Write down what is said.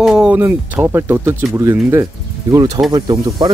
거는 작업할 때 어떨지 모르겠는데 이걸로 작업할 때 엄청 빠른.